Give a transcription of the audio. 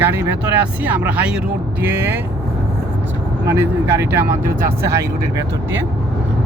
গাড়ির ভেতরে আছি আমরা, হাই রোড দিয়ে, মানে গাড়িটা আমাদের যাচ্ছে হাই রোডের ভেতর দিয়ে।